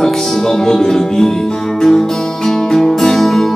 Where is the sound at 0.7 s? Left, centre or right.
Centre.